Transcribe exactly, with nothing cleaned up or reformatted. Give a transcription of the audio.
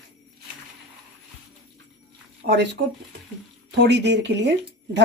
और इसको थोड़ी देर के लिए ढक।